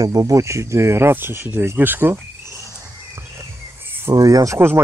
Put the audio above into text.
Bobocii de rață și de gâscă. I-am scos mai